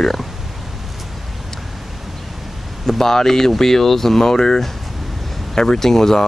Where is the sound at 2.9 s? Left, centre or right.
Centre.